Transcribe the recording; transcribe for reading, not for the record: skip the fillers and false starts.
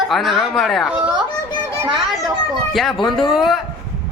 અને રમાડ્યા. ક્યાં ભૂંદુ?